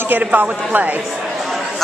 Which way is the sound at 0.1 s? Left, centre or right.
Right.